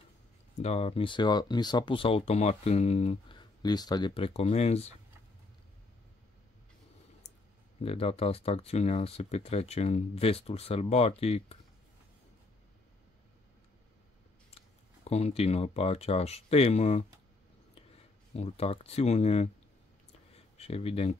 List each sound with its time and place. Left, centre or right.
0.6 s speech: left
7.8 s speech: left
15.0 s speech: left
18.3 s speech: left
20.3 s a sound: left